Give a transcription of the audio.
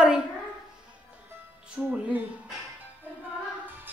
Τσούλι.